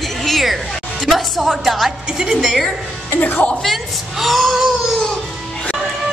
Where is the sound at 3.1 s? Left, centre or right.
Left.